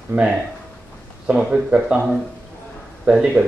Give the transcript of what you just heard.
मैं समर्पित करता हूँ। पहली।